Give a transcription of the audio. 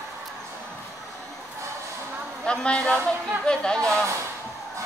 ทำไมเราไม่ฉีดด้วยสายยาง